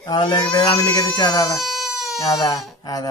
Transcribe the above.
লেখ দে, আমি লিখে দিচ্ছি। আদা, আদা, আদা, আদা।